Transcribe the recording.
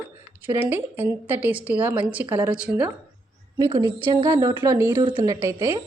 చూడండి ఎంత టేస్టీగా మంచి కలర్ వచ్చిందో. మీకు నిజంగా నోట్లో నీరూరుతున్నట్టయితే.